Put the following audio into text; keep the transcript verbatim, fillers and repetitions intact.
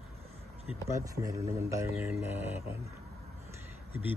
Seed pods, meron naman tayo ngayon na kan.